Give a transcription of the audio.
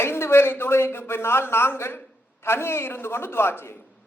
5 வேளை தொழுகைக்கு பின்னால் நாங்கள் தனியே இருந்து கொண்டு துஆ செய்யணும்.